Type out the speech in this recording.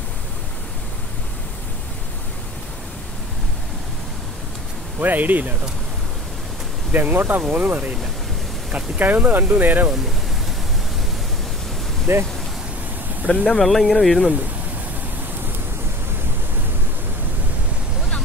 ഒരു ഐഡിയ ഇല്ല കേട്ടോ, ഇതെങ്ങോട്ടാ പോകുന്നതെന്ന് അറിയില്ല. കട്ടിക്കായൊന്ന് കണ്ടു, നേരെ വന്നു. ഇതേ ഇവിടെ എല്ലാം വെള്ളം ഇങ്ങനെ വീഴുന്നുണ്ട്.